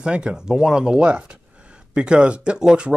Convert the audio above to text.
Thinking? The one on the left, because it looks